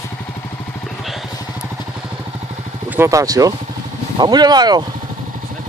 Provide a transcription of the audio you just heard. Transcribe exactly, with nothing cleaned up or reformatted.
Už natáčí, jo? A můžeme, jo?